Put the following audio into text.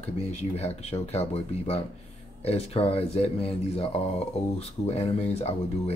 Kamizu, Hakusho, Cowboy Bebop, S-Cry, Zetman. These are all old school animes. I will do